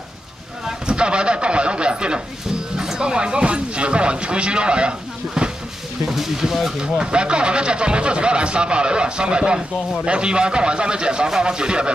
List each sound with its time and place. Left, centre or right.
0.8 s a sound: right
2.8 s speech: centre
6.0 s speech: centre
6.8 s speech: right